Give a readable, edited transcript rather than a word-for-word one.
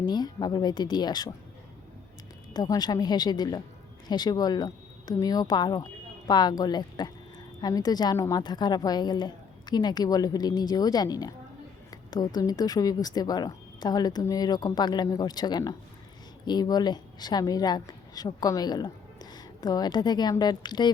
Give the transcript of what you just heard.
নিয়ে বাপের বাড়িতে দিয়ে আসো। তখন স্বামী হেসে দিল, হেসে বলল, তুমিও পারো, পাগল একটা। আমি তো জানো মাথা খারাপ হয়ে গেলে কি না কি বলে ফেলি নিজেও জানি না। তো তুমি তো সবই বুঝতে পারো, তাহলে তুমি ওই রকম পাগলামি করছো কেন? এই বলে স্বামীর রাগ সব কমে গেল। তো এটা থেকে আমরা এটাই।